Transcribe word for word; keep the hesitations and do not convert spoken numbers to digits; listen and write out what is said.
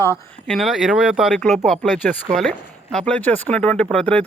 ఈ నెల ఇరవయో తారీఖు లోపు అప్లై చేసుకోవాలి. అప్లై చేసుకున్నటువంటి ప్రతి రైతు.